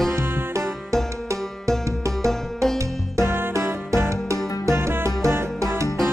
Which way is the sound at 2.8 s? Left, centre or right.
Right.